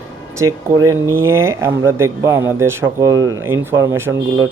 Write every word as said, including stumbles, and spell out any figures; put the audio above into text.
Check করে নিয়ে আমরা দেখব আমাদের সকল ইনফরমেশনগুলো।